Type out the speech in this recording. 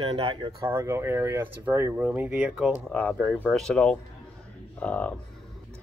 Extend out your cargo area. It's a very roomy vehicle, very versatile.